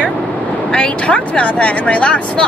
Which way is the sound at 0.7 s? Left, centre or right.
Left.